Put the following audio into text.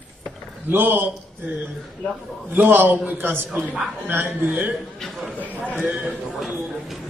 לא העומרי כספי מה-NBA.